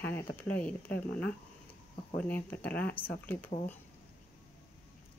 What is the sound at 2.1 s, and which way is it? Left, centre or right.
Speech, centre.